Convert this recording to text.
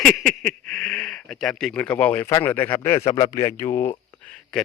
อาจารย์ติ่งเพิ่นก็เว้าให้ฟังแล้วนะครับเด้อสำหรับเรื่องอยู่ เกิด